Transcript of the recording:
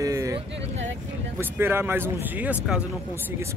Vou esperar mais uns dias, caso não consiga esse